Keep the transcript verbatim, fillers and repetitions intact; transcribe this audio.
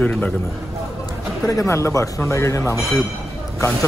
ഉണ്ടാക്കുന്നത്. അത്രയൊക്കെ നല്ല ഭക്ഷണം ഉണ്ടാക്കി കഴിഞ്ഞാൽ നമുക്ക്.